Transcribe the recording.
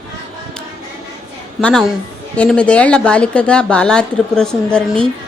మనం 8 ఏళ్ల బాలికగా బాలా త్రిపుర సుందరిని,